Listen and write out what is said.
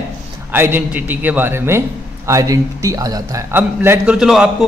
Identity के बारे में, आइडेंटिटी आ जाता है। अब लेट करो, चलो आपको।